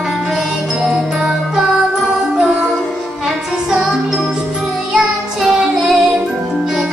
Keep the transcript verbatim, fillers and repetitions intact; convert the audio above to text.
W biedzie dopomogą, tacy są już przyjaciele.